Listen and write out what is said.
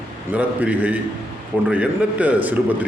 நிறப்பிரிகை போன்ற எண்ணற்ற சிறு பத்திரிகைகள்.